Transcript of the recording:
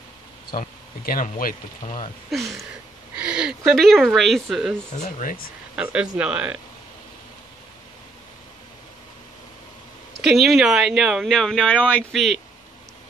So, again, I'm white, but come on. Quit being racist. Is that race? It's not. Can you not? No, no, no, I don't like feet.